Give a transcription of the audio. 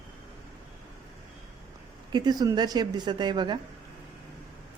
किती सुंदर शेप दिसत आहे बघा.